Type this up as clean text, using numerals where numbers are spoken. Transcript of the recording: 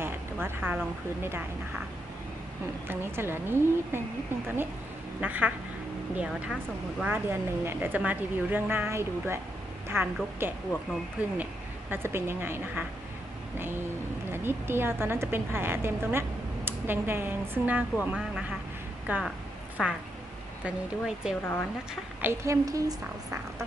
ดหรือว่าทารองพื้นใดๆนะคะ ตรงนี้จะเหลือนิดนึงนิดนึงตรงนี้นะคะ เดี๋ยวถ้าสมมุติว่าเดือนหนึ่งเนี่ยเดี๋ยวจะมารีวิวเรื่องหน้าให้ดูด้วย ทานรกแกะบวกนมผึ้งเนี่ยเราจะเป็นยังไงนะคะ ในเหลือนิดเดียวตอนนั้นจะเป็นแผลเต็มตรงเนี้ย แดงๆ ซึ่งน่ากลัวมากนะคะ ก็ฝาก ตัวนี้ด้วยเจลร้อนนะคะ ไอเทมที่สาวๆต้อง